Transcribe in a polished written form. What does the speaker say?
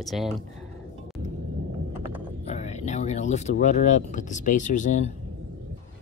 It's in. All right, now we're gonna lift the rudder up, put the spacers in.